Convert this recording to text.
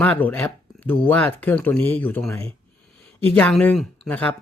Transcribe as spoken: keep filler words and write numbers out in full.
มารถโหลดแอป ดูว่าเครื่องตัวนี้อยู่ตรงไหน อีกอย่างหนึ่งนะครับ